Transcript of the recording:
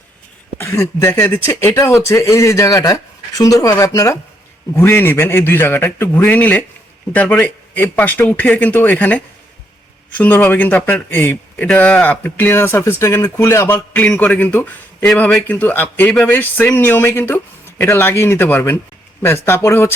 দেখা দিচ্ছে। এটা হচ্ছে এই যে জায়গাটা সুন্দরভাবে আপনারা ঘুরিয়ে নেবেন, এই দুই জায়গাটা একটু ঘুরিয়ে নিলে তারপরে এই পাশটা উঠিয়ে কিন্তু এখানে সুন্দরভাবে কিন্তু আপনার এই এটা আপনি ক্লিনার সারফেসটা এখানে খুলে আবার ক্লিন করে কিন্তু এইভাবে কিন্তু এইভাবে সেম নিয়মে কিন্তু এটা লাগিয়ে নিতে পারবেন। ব্যাস, তারপরে হচ্ছে।